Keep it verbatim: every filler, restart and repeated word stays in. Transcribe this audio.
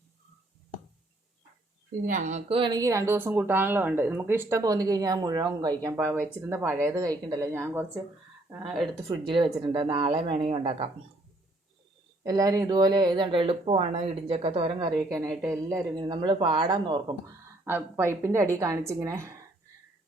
ഇത് ഞങ്ങൾക്ക് വേണമെങ്കിൽ രണ്ട് ദിവസം കൂട്ടാനുള്ളതുണ്ട്. നമുക്ക് ഇഷ്ടം തോന്നിക്കഴിഞ്ഞാൽ മുഴുവൻ കഴിക്കാം. വെച്ചിരുന്ന പഴയത് കഴിക്കണ്ടല്ലോ. ഞാൻ കുറച്ച് എടുത്ത് ഫ്രിഡ്ജിൽ വെച്ചിട്ടുണ്ട്, നാളെ വേണമെങ്കിൽ ഉണ്ടാക്കാം. എല്ലാവരും ഇതുപോലെ ഇതുണ്ട്, എളുപ്പമാണ് ഇടിഞ്ചക്ക തോരൻ കറി വയ്ക്കാനായിട്ട്. എല്ലാവരും ഇങ്ങനെ നമ്മൾ പാടാന്ന് ഓർക്കും, ആ പൈപ്പിന്റെ അടി കാണിച്ചിങ്ങനെ.